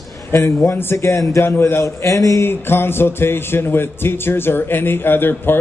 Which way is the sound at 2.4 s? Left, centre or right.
Left.